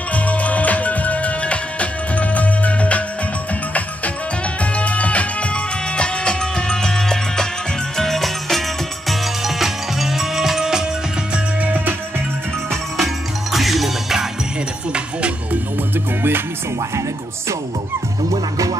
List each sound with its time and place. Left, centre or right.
0.1 s music: left
4.7 s music: centre
11.6 s music: right
12.9 s music: centre
16.2 s music: right
18.3 s music: right